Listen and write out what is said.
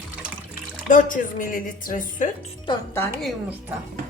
400 mililitre süt, 4 tane yumurta.